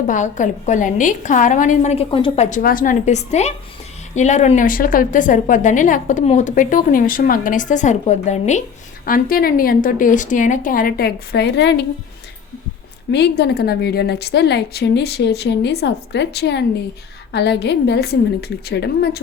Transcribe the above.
బాగా కలుపుకోవాలండి. కారం అనేది మనకి కొంచెం పచ్చివాసన అనిపిస్తే ఇలా 2 నిమిషాలు కలిపితే సరిపోద్దండి. లేకపోతే మూత పెట్టి 1 నిమిషం మగ్గనిస్తే సరిపోద్దండి. అంతేనండి, ఎంతో టేస్టీ అయిన carrot egg fry ready. మీకు కనుక నా వీడియో నచ్చితే లైక్ చేయండి, షేర్ చేయండి, సబ్స్క్రైబ్ చేయండి. అలాగే బెల్ సింబల్ని క్లిక్ చేయడం మర్చిపోకండి.